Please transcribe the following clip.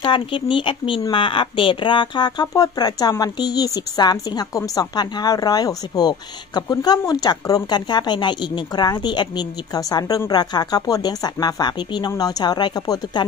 ท่านคลิปนี้แอดมินมาอัปเดตราคาข้าวโพดประจำวันที่ 23 สิงหาคม 2566 ขอบคุณข้อมูลจากกรมการค้าภายในอีกหนึ่งครั้งที่แอดมินหยิบข่าวสารเรื่องราคาข้าวโพดเลี้ยงสัตว์มาฝากพี่ๆน้องๆชาวไร่ข้าวโพดทุกท่าน